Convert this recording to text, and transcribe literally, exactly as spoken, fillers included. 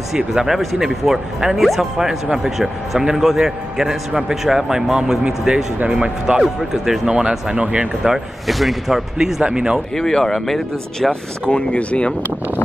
See it because I've never seen it before and I need some fire Instagram picture. So I'm gonna go there, get an Instagram picture. I have my mom with me today. She's gonna be my photographer because there's no one else I know here in Qatar. If you're in Qatar, please let me know. Here we are. I made it to this Jeff Koons Museum.